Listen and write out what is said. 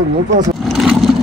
ངོ་པ།